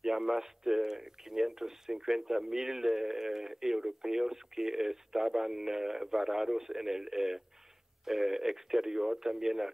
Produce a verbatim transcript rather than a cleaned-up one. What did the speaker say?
Ya más de quinientos cincuenta mil eh, europeos que estaban eh, varados en el eh, eh, exterior también.